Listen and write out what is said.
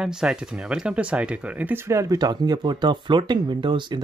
I'm Sai Chaitanya. Welcome to Sai Techur. In this video, I'll be talking about the floating windows in